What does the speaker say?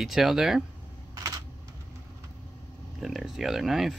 Detail there. Then there's the other knife.